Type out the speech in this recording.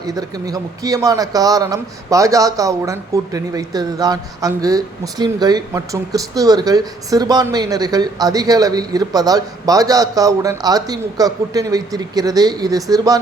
இதற்கு மிக முக்கியமான காரணம் பாஜகவுடன் கூட்டணி வைத்ததுதான். அங்கு முஸ்லிம்கள் மற்றும் கிறிஸ்துவர்கள் சிறுபான்மையினர்கள் அதிக அளவில் இருப்பதால் பாஜகவுடன் அதிமுக கூட்டணி வைத்திருக்கிறது. இது.